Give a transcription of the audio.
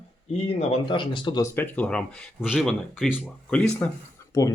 І навантаження 125 кг. Вживане крісло колісне.